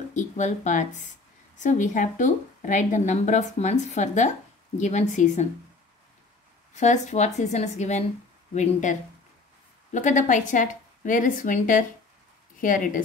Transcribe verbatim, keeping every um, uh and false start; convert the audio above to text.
Equal parts. So we have to write the number of months for the given season. First, what season is given? Winter. Look at the pie chart. Where is winter? Here it is.